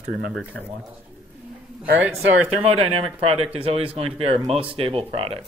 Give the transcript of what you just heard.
To remember term one. All right, so our thermodynamic product is always going to be our most stable product.